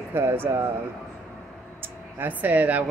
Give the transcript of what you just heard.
Because I said I